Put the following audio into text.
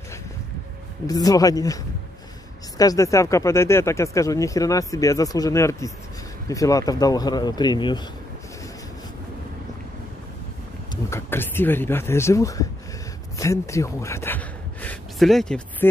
Без звания. Сейчас каждая сявка подойдет, я так я скажу, ни хрена себе, я заслуженный артист. И Филатов дал премию. Ну, как красиво, ребята, я живу в центре города. Представляете, в